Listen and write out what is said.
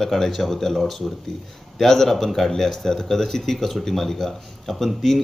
काढायच्या होत्या लॉर्ड्सवरती, त्या जर आपण काढल्या असत्या तर कदाचित ही कसोटी मालिका आपण 3.